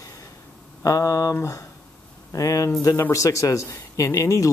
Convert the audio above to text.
And then number 6 says, in any